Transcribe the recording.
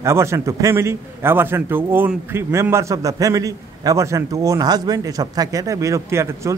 Aversion to family, aversion to own members of the family, aversion to own husband, এসব থাকে। একটা বিরক্তি একটা চলছে।